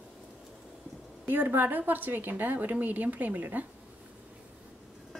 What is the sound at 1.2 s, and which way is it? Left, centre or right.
A woman's voice, right.